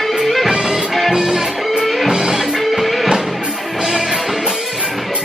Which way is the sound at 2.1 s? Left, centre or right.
Centre.